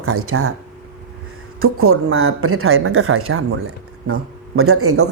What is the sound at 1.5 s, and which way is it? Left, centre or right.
Speech, right.